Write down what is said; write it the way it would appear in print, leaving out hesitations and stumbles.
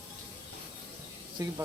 Sige pa.